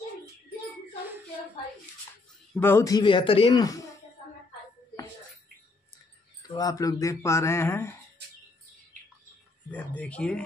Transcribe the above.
बहुत ही बेहतरीन। तो आप लोग देख पा रहे हैं, इधर देखिए।